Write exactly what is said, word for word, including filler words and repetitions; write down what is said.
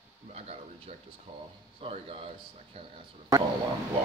I gotta reject this call. Sorry, guys. I can't answer the phone while I'm vlogging.